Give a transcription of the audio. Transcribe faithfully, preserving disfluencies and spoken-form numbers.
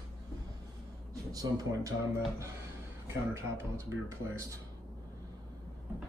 So at some point in time, that countertop will have to be replaced.